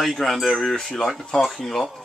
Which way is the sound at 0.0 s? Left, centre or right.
Centre.